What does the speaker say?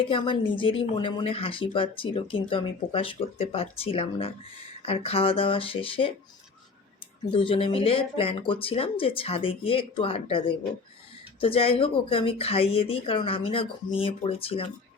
দেখে আমার নিজেরই মনে মনে হাসি পাচ্ছিল, কিন্তু আমি প্রকাশ করতে পারছিলাম না। আর খাওয়া দাওয়া শেষে দুজনে মিলে প্ল্যান করছিলাম যে ছাদে গিয়ে একটু আড্ডা দেব। তো যাই হোক, ওকে আমি খাইয়ে দিই, কারণ আমি না ঘুমিয়ে পড়েছিলাম।